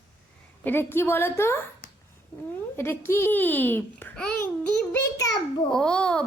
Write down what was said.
এটা কি বলো তো? এটা কি? ও।